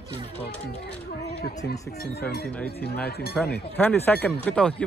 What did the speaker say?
14, 15, 16, 17, 18, 19, 20. 20 seconds, Pito.